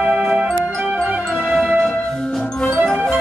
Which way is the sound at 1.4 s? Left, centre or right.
Centre.